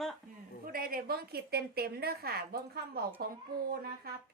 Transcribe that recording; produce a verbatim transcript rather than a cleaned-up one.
ผู้ใดได้เบิ่งคลิปเต็มๆเด้อค่ะ เบิ่งคำบอกของปูนะคะ